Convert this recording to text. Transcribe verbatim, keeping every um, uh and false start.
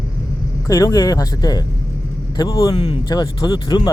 그 이런 게 봤을 때 대부분 제가 저도 들은 말.